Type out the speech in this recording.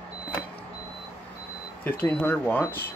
1500 watts.